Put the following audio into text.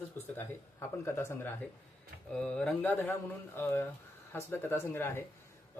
पुस्तक आहे, हा पण कथासंग्रह आहे. रंगाधळा म्हणून हा सुद्धा कथासंग्रह आहे.